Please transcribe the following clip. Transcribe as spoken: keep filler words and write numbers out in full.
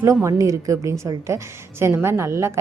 மண் இருக்குது அப்படின்னு சொல்லிட்டு. ஸோ இந்த மாதிரி நல்லா.